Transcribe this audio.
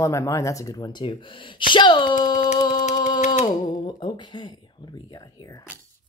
On My Mind, that's a good one too. Show! Okay, what do we got here?